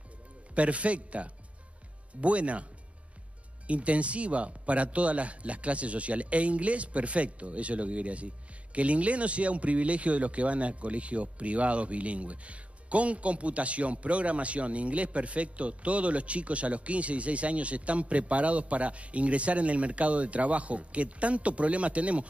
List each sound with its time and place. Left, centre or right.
0.6 s speech: right
3.6 s speech: right